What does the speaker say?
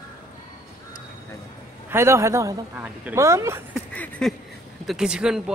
High দাও, high দাও, high দাও মাম। তো কিছুক্ষণ।